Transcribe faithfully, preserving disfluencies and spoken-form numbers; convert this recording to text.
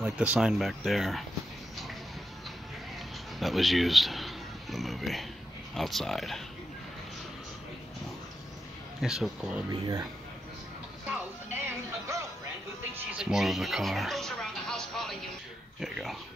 Like the sign back there that was used in the movie outside. It's so cool to be here. It's more of the car. Here you go.